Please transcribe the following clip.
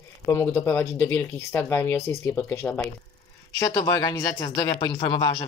Pomógł doprowadzić do wielkich strat w armii rosyjskiej, podkreśla Biden. Światowa Organizacja Zdrowia poinformowała, że